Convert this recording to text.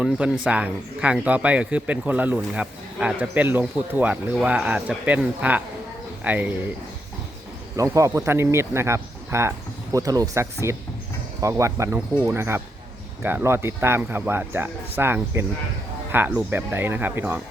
นเพิ่นสร้างข้างต่อไปก็คือเป็นคนละรุ่นครับ อาจจะเป็นหลวงปู่ทวด หรือว่าอาจจะเป็นพระ ไอ หลวงพ่อพุทธนิมิตรนะครับ พระพุทธรูปศักดิ์สิทธิ์ของวัดบ้านหนองคูนะครับ ก็รอติดตามครับว่าจะสร้างเป็นพระรูปแบบใดนะครับ พี่น้อง